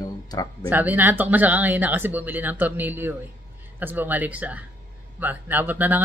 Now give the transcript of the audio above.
Truck bed. Sabi, inaantok na siya kanina kasi bumili ng tornilyo eh. Tapos bumalik siya. Ba, naabot na ng